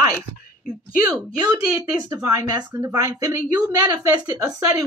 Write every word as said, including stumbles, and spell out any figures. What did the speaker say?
Life. You, you did this, divine masculine, divine feminine. You manifested a sudden